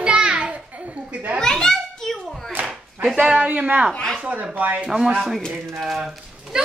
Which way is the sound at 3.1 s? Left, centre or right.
Right.